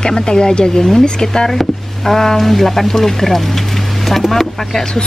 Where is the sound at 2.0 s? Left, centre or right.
Centre.